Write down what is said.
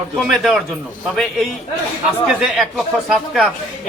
কমে দেওয়ার জন্য। তবে এই আজকে যে 1 লক্ষ সাবস্ক্রাইব।